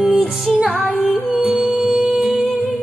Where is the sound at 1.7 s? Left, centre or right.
Right.